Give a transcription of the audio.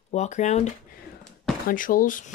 Walk around, punch holes.